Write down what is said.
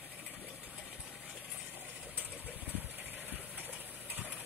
(no speech)